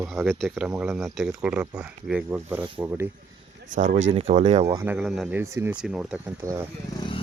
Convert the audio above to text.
ಅಗತ್ಯ ಕ್ರಮಗಳನ್ನು ತೆಗೆದುಕೊಳ್ರಪ್ಪ, ವೇಗವಾಗಿ ಬರೋಕ್ಕೆ ಹೋಗಬೇಡಿ. ಸಾರ್ವಜನಿಕ ವಲಯ ವಾಹನಗಳನ್ನು ನಿಲ್ಲಿಸಿ ನಿಲ್ಲಿಸಿ ನೋಡ್ತಕ್ಕಂಥ.